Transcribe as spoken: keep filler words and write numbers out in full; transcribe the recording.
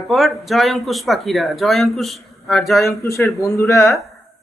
তারপর জয় অঙ্কুশ পাখিরা, জয় অঙ্কুশ আর জয় অঙ্কুশের বন্ধুরা।